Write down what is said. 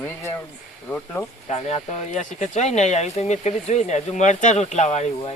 રોટલો. તાને આ તો અહીંયા શીખે ચોય નહીં આવી તો મેં કદી જોઈ ને હજુ મરચા રોટલા વાળી હોય.